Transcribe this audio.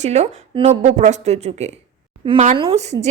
ছিল নব্যপ্রস্তর যুগে। মানুষ।